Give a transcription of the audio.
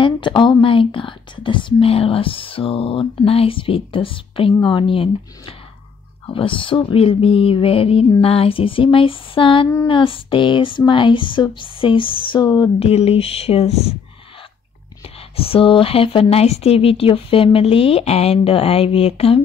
And oh my god, the smell was so nice with the spring onion. Our soup will be very nice. You see, my son tastes my soup, says so delicious. So have a nice day with your family, and I will come.